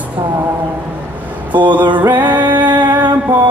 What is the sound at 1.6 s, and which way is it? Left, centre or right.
Music, right.